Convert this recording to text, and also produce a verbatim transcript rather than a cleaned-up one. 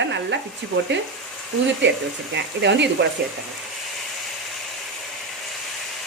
நல்லா பிச்சு போட்டு உதிர்த்து எடுத்து வச்சுருக்கேன். இதை வந்து இது கூட சேர்த்துடலாம்.